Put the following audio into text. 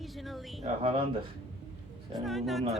Yakalandık. Seni vurmam lazım.